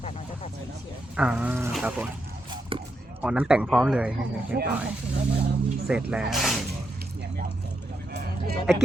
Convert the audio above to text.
แต่มันจะตัดเฉียง อ่าครับผม อ๋อนั้นแต่งพร้อมเลยเรียบร้อย เสร็จแล้ว ไอ้